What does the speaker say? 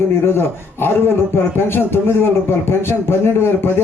ఈరోజు 6,000 రూపాయల పెన్షన్, 9,000 రూపాయల పెన్షన్, 12,000 10.